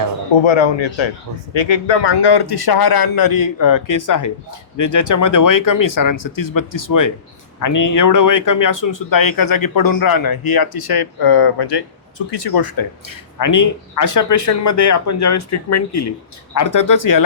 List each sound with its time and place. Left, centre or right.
0.4 s a man's voice: left
13.4 s a man's voice: left